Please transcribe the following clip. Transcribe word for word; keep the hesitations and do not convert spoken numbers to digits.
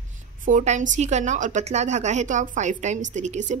Four times ही करना, और पतला धागा है तो आप फाइव टाइम इस तरीके से।